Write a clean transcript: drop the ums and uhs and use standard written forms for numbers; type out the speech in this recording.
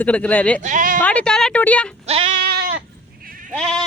கிடக்குறாரு. பாடி தாலாட்டு ஓடியா.